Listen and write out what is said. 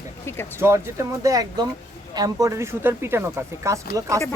ঠিক আছে। জর্জেটের মধ্যে একদম এমব্রয়ডারি সুতার পিটানো কাজ, এই কাজগুলো কাজ।